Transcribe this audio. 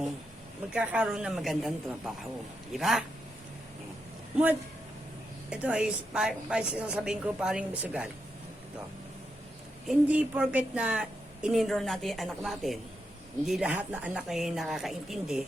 Magkakaroon ng magandang trabaho. Di ba? Ito ay, sasabihin ko paring sugal. Ito. Hindi porket na in-enroll natin yung anak natin. Hindi lahat na anak ay nakakaintindi.